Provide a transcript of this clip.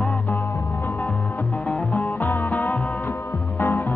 (no speech)